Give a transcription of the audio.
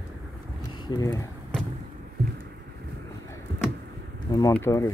Here. Montori.